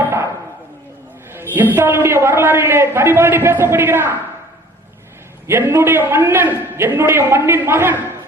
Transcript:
இத்தாலியுடைய வரலாறிலே கரிபால்டி பேசப்படுகிறான். என்னுடைய மன்னன், என்னுடைய மண்ணின் மகன்.